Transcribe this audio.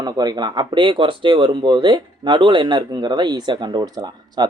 ஒன்றை குறைக்கலாம். அப்படியே குறைச்சிட்டே வரும்போது நடுவில் என்ன இருக்குங்கிறத ஈஸியாக கண்டுபிடிச்சலாம். ஸோ.